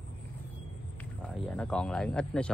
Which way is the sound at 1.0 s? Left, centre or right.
Centre.